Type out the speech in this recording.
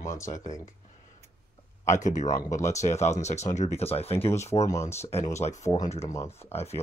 Months, I think. I could be wrong, but let's say 1,600 because I think it was 4 months and it was like 400 a month. I feel.